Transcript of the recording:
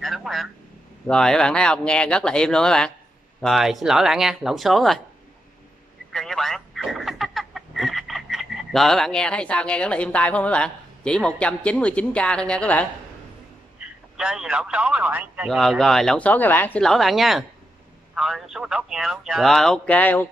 Dạ đúng rồi anh. Rồi các bạn thấy không, nghe rất là im luôn các bạn. Rồi xin lỗi bạn nha, lộn số rồi. Kỳ với bạn. Rồi các bạn nghe thấy sao, nghe rất là im tai phải không các bạn? Chỉ 199k thôi nha các bạn. Chơi gì lộn số các bạn. Rồi lộn số các bạn, xin lỗi bạn nha. Thôi xuống đốt nhà luôn. Rồi ok.